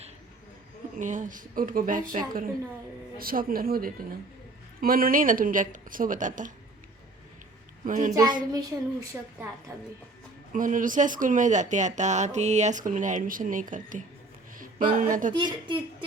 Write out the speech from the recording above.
Yes, उनको bag pack करून. Sharpener हो देते ना. म्हणून नाही ना तुमच्या सोबत आता, म्हणून तिचं ॲडमिशन होऊ शकतं आता मी. म्हणून दुसऱ्या स्कूलमध्ये जाते आता ती, या स्कूलमध्ये ॲडमिशन नाही करते म्हणून आता. ती.